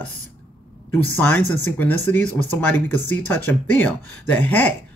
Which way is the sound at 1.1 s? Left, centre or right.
Centre.